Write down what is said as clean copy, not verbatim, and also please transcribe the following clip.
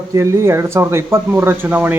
ವ್ಯಾಪ್ತಿಯಲ್ಲಿ 2023ರ ಚುನಾವಣೆ.